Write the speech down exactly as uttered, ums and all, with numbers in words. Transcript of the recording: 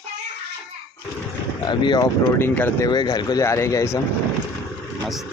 अभी off roading करते हुए घर को जा रहे हैं गाइस हम, मस्त।